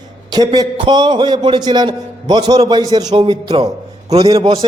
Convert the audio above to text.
ক্ষেপে খ হয়ে পড়েছিলেন বছর 22-এর সৌমিত্র। ক্রোধের বশে।